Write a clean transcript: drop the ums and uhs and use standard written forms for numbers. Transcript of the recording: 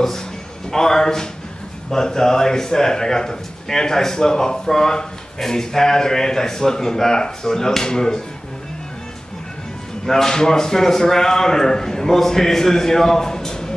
Arms, but like I said, I got the anti-slip up front, and these pads are anti-slip in the back, so it doesn't move. Now, if you want to spin this around, or in most cases, you know,